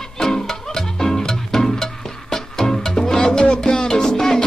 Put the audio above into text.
When I walk down the street.